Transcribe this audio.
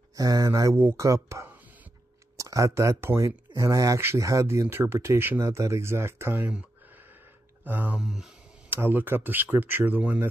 And I woke up at that point, and I actually had the interpretation at that exact time. I'll look up the scripture, the one that